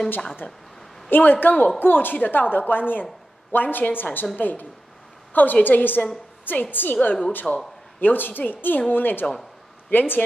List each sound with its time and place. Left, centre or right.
0.4 s a woman's voice: left
1.8 s a woman's voice: left
2.1 s a woman's voice: left
2.5 s a woman's voice: left